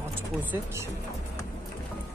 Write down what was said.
Ochib qo'ysak.